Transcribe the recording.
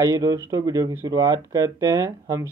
आइए दोस्तों, वीडियो की शुरुआत करते हैं। हम।